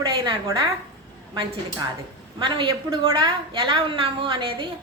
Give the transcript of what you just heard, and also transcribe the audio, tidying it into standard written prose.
ఎప్పుడైనా కూడా మంచిది కాదు. మనం ఎప్పుడు కూడా ఎలా ఉన్నాము అనేది.